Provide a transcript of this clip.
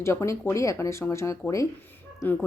যখনই করি এখানে সঙ্গে সঙ্গে করেই।